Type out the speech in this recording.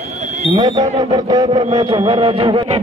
मैदान नंबर 2 पर मैच होगा राजीव गांधी।